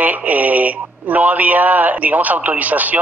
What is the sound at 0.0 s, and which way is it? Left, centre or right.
Speech, right.